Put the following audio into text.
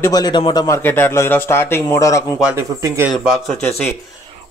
Vaddipalli tomato market యార్డ్లో ఈరోజు starting మూడో రకం quality 15 KG box వచ్చేసి.